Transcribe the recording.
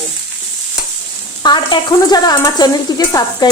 আর এখনো যারা আমার চ্যানেলটিকে সাবস্ক্রাইব